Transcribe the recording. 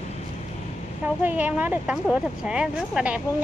Sau khi em nó được tắm rửa sạch sẽ rất là đẹp luôn.